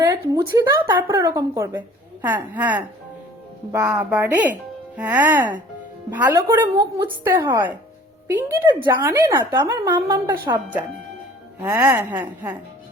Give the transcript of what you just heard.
মুছিয়ে দাও, তারপরে ওরকম করবে। হ্যাঁ হ্যাঁ, বাবারে, হ্যাঁ ভালো করে মুখ মুছতে হয়। পিঙ্কিটা জানে না তো, আমার মাম্মামটা সব জানে। হ্যাঁ হ্যাঁ হ্যাঁ।